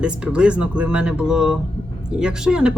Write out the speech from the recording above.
Десь приблизно, коли в мене було, якщо я не